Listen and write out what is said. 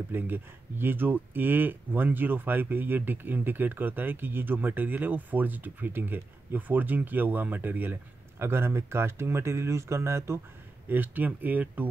लेंगे। ये जो A105 है ये इंडिकेट करता है कि ये जो मटेरियल है वो फोर्ज्ड फिटिंग है, ये फोर्जिंग किया हुआ मटेरियल है। अगर हमें casting material use करना है तो ASTM A2।